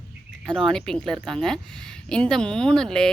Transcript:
ராணி பிங்க்கில் இருக்காங்க. இந்த 3.